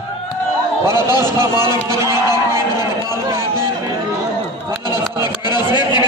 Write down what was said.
بھلا دس کھاں مالک دنیا دا کوئی لجپال کہندے۔ فضل حسن لکھویرا صاحب جی۔